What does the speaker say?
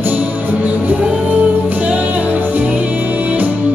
And the world.